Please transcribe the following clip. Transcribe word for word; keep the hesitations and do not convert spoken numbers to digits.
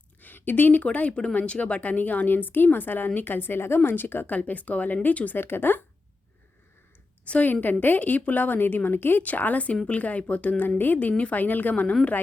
దీన్ని కూడా ఇప్పుడు మంచిగా బఠానీ ఆనియన్స్కి మసాలా అన్నీ కలిసేలాగా మంచిగా కలిపేసుకోవాలండి. చూసారు కదా. సో ఏంటంటే ఈ పులావ్ అనేది మనకి చాలా సింపుల్గా అయిపోతుందండి. దీన్ని ఫైనల్గా మనం రై